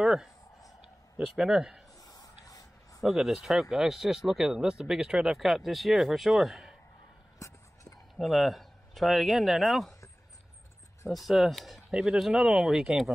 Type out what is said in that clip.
Your spinner. Look at this trout, guys. Just look at him. That's the biggest trout I've caught this year for sure. I'm gonna try it again there now. Let's maybe there's another one where he came from.